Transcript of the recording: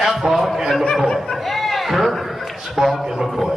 Spock and McCoy. Kirk, Spock, and McCoy.